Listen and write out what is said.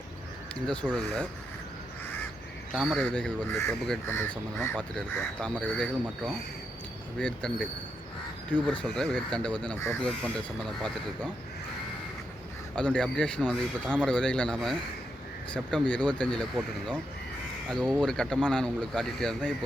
இந்த சூழலில் தாமரை விதைகள் வந்து ப்ரொபகேட் பண்ணுறது சம்மந்தமாக பார்த்துட்டு இருக்கோம். தாமரை விதைகள் மற்றும் வேர்த்தண்டு, டியூபர் சொல்கிற வேர்த்தண்டை வந்து நம்ம ப்ரொபகேட் பண்ணுறது சம்மந்தமாக பார்த்துட்டு இருக்கோம். அதனுடைய அப்டேஷன் வந்து இப்போ தாமரை விதைகளை நாம் செப்டம்பர் 25 போட்டிருந்தோம். அது ஒவ்வொரு கட்டமாக நான் உங்களுக்கு காட்டிகிட்டே இருந்தேன். இப்போ.